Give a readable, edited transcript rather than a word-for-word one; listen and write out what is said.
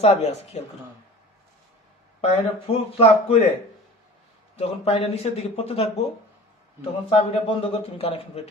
চাবি আছে, খেয়াল করো। পানিটা ফুল ফ্লাপ করে যখন পানিটা নিচের দিকে পড়তে থাকবো, তখন চাবিটা বন্ধ করে তুমি কানেকশন করে।